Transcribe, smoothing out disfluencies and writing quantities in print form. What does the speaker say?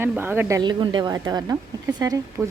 బాగా డల్గా ఉండే వాతావరణం. ఓకే సరే పూజ.